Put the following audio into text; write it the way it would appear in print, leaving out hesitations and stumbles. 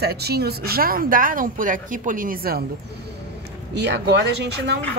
Insetinhos já andaram por aqui polinizando. E agora a gente não